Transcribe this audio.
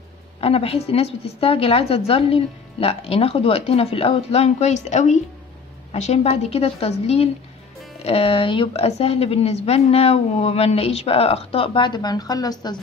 أنا بحس الناس بتستعجل عايزه تظلل، لا، ناخد وقتنا في ال outline كويس قوي عشان بعد كده التظليل يبقى سهل بالنسبة لنا وما نلاقيش بقى أخطاء بعد ما نخلص تظليل.